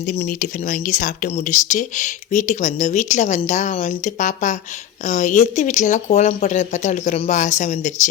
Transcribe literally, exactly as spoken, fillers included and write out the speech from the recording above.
வந்து mini tiffin வாங்கி சாப்பிட்டு முடிச்சுட்டு வீட்டுக்கு வந்தோம். வீட்டில் வந்தால் வந்து பாப்பா எதித்த வீட்டிலலாம் கோலம் போடுறத பார்த்தா அவளுக்கு ரொம்ப ஆசை வந்துருச்சு.